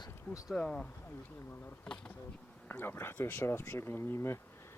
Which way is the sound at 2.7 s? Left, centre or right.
Left.